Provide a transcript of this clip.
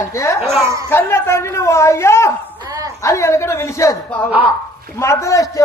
అంటే కన్న తండ్రిని ఓ అయ్యా అని వెనకట పిలిచేది. మధ్యలో.